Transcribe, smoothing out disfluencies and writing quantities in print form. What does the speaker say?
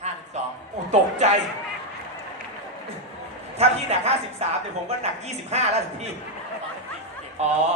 52 โอ้ตกใจ ถ้าพี่หนัก 53เดี๋ยวผมก็หนัก 25 แล้วพี่ อ๋อ